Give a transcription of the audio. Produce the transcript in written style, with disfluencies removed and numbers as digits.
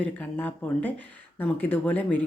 ഒരു കണ്ണാപ്പമുണ്ട്. നമുക്കിതുപോലെ.